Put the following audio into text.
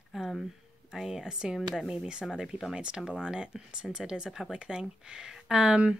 I assume that maybe some other people might stumble on it since it is a public thing.